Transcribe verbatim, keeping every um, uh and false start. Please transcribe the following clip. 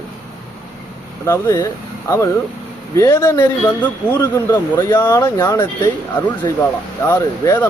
அதாவது அவள் வேத நெறி வந்து கூறுகின்ற முறையான ஞானத்தை அருள் செய்வாளாம். யாரு? வேத.